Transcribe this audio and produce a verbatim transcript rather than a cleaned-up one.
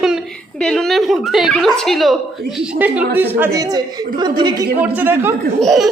বেলুনের মধ্যে এগুলো ছিল, সেগুলো দিয়ে সাজিয়েছে। দিয়ে কি করছে দেখো।